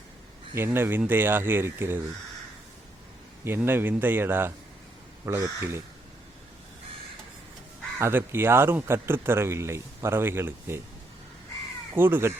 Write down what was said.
என்ன விந்தையாக இருக்கிறது! என்ன விந்தையடா உலகத்திலே! அதற்கு யாரும் கற்றுத்தரவில்லை பறவைகளுக்கு. கூடு கட்டி.